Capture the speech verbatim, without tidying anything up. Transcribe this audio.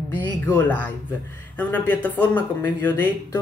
Bigo Live. È una piattaforma, come vi ho detto,